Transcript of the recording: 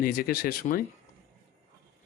নিজেকে সে সময়।